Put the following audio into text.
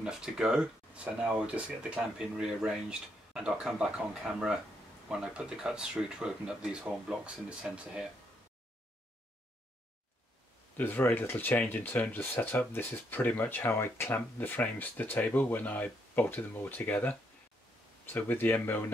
Enough to go. So now I'll just get the clamping rearranged and I'll come back on camera when I put the cuts through to open up these horn blocks in the centre here. There's very little change in terms of setup. This is pretty much how I clamped the frames to the table when I bolted them all together. So with the endmill